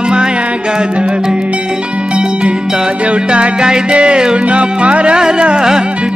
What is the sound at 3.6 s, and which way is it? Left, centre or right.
Music, right.